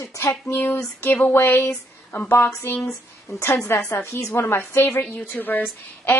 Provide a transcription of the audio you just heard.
Tech news, giveaways, unboxings, and tons of that stuff. He's one of my favorite YouTubers.